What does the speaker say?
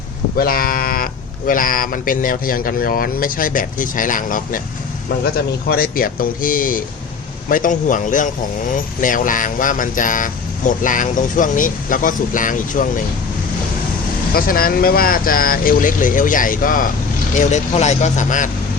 เวลามันเป็นแนวทะแยงกันย้อนไม่ใช่แบบที่ใช้รางล็อกเนี่ย มันก็จะมีข้อได้เปรียบตรงที่ ไม่ต้องห่วงเรื่องของแนวรางว่ามันจะหมดรางตรงช่วงนี้ แล้วก็สุดรางอีกช่วงหนึ่ง เพราะฉะนั้นไม่ว่าจะเอวเล็กหรือเอวใหญ่ก็เอวเล็กเท่าไรก็สามารถ